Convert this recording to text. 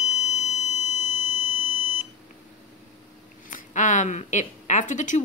After the two